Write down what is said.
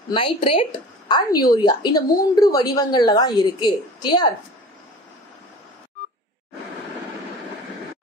Nitrate and urea, இந்த மூன்று வடிவங்கள்ல தான் இருக்கு. கிளியர்?